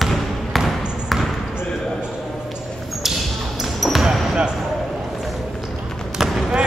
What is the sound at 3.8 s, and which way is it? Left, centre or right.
Basketball bounce, centre.